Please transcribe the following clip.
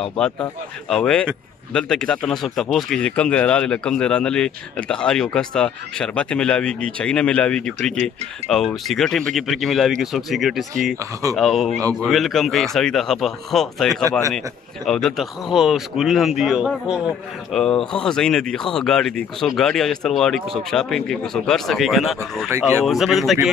آباد ته. او دلته کې تاته نه څوک تپوس کوي چې کوم ځای راغلی، له کوم ځای رانلې. دلته هر یو کس ته شربت ملاویږي، چایونه ملاویږي فري کې، او سیګریټ هم پکې فري کې ملاویږي. څوک سیګریټ څکي او ویلکم کوي سړي ته ښه په ښه طریقه باندې. او دلته ښه ښه سکولونه هم دي او ښه ښه ځایونه دي، ښه ښه ګاډي دي. که څوک ګاډي اخیستل غواړي، که څوک شاپینګ کوي، که څوک هر څه کوي که نه. او زه به دلته کې.